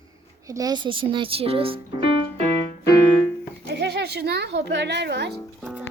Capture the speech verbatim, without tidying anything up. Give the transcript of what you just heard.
Şöyle sesini açıyoruz. Arkadaşlar, şuradan hoparlör var.